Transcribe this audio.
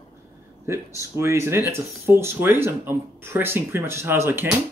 Yep, squeeze it in. It's a full squeeze. I'm pressing pretty much as hard as I can.